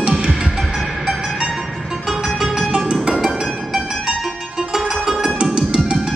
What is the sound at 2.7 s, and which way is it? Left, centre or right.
Music, centre.